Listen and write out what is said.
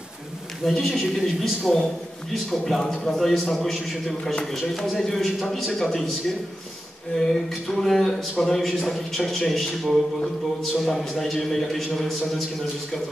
Znajdziecie się kiedyś blisko, blisko Plant, prawda, jest tam kościół Świętego Kazimierza i tam znajdują się tablice katyńskie, które składają się z takich trzech części, bo co tam znajdziemy, jakieś nowe sądeckie nazwiska, to